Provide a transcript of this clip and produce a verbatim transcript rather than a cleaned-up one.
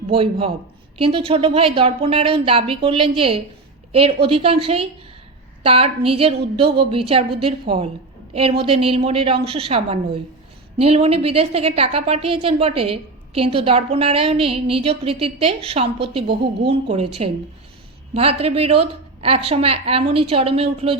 বৈভব। কিন্তু ছোট ভাই দর্পনারায়ণ দাবি করলেন যে এর অধিকাংশই তার নিজের উদ্যোগ ও বিচার বুদ্ধির ফল, এর মধ্যে নীলমণির অংশ সামান্যই। নীলমণি বিদেশ থেকে টাকা পাঠিয়েছেন বটে, কিন্তু দর্পনারায়ণই নিজ কৃতিত্বে সম্পত্তি বহু গুণ করেছেন। ভ্রাতৃবিরোধ একসময় এমনই চরমে উঠল।